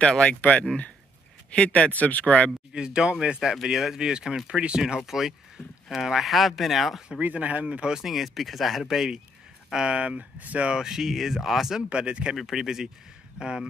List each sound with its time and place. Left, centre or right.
0.4 s speech: left
2.7 s speech: centre
7.2 s speech: right
7.6 s speech: centre
8.0 s speech: centre
9.8 s speech: right; by 11.8 s centre
11.9 s speech: right
12.4 s speech: centre